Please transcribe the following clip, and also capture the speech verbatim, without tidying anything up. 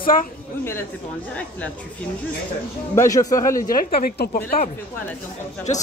Ça? Oui, mais là, t'es pas en direct, là, tu filmes juste. Ben, je ferai le direct avec ton portable. Mais là, tu fais quoi, là? T'es en train de faire Je